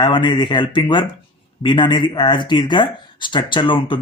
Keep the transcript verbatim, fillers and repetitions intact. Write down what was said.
Have అనేది helping verb, been అనేది as it ఈస్గా స్ట్రక్చర్లో ఉంటుంది.